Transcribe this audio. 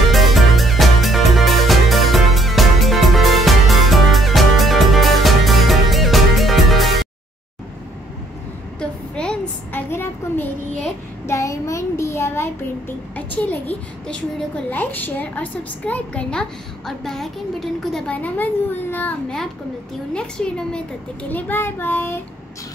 तो फ्रेंड्स, अगर आपको मेरी ये diamond DIY painting अच्छी लगी तो इस वीडियो को लाइक, शेयर और सब्सक्राइब करना और bell icon button को दबाना मत भूलना। मैं आपको मिलती हूँ नेक्स्ट वीडियो में, तब तक के लिए बाय बाय।